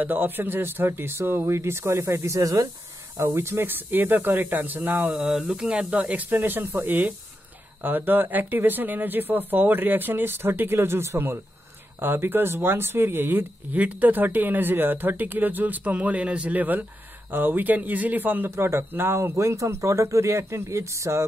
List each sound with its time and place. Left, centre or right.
0.0 s speech: right
3.2 s speech: right
5.1 s speech: centre; by 18.5 s right
18.5 s speech: right